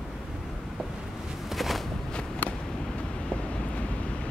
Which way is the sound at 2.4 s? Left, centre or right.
Left.